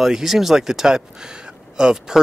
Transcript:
He seems like the type of person.